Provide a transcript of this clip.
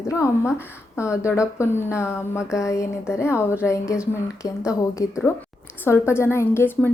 ಅಮ್ಮ ದೊಡ್ಡಪ್ಪನ ಮಗ ಏನಿದ್ದಾರೆ ಅವರ ಎಂಗೇಜ್ಮೆಂಟ್ಗೆ ಅಂತ ಹೋಗಿದ್ದರು. ಸ್ವಲ್ಪ ಜನ ಎಂಗೇಜ್ಮೆಂಟ್.